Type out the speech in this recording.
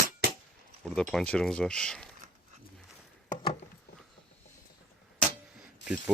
Burada pançerimiz var. Pitbull.